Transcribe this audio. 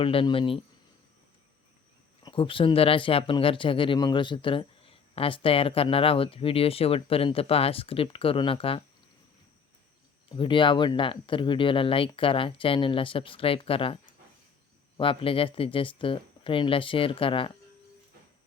Golden मनी. खूप सुंदर असे आपण घरच्या घरी मंगळसूत्र आज तयार करणार आहोत. व्हिडिओ शेवटपर्यंत पहा, स्किप करू नका. व्हिडिओ आवडला तर व्हिडिओला लाईक करा, चॅनलला सबस्क्राईब करा व आपल्या जास्तीत जास्त फ्रेंडला शेअर करा.